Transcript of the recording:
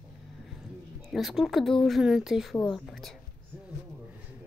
А сколько должен это еще лапать?